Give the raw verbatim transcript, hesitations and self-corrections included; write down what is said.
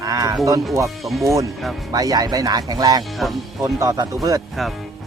อ่า สมบูรณ์ ต้นอวบสมบูรณ์ ครับ ใบใหญ่ใบหนาแข็งแรง ครับ ทนทนต่อศัตรูพืช ครับ